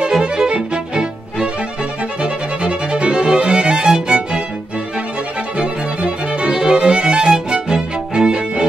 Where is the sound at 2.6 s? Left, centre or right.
Right.